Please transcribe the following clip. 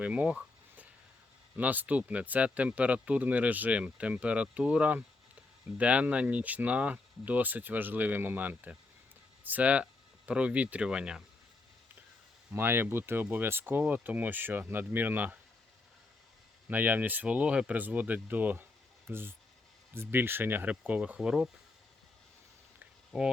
Мох. Наступне — це температурний режим. Температура денна, нічна, досить важливі моменти. Це провітрювання. Має бути обов'язково, тому що надмірна наявність вологи призводить до збільшення грибкових хвороб.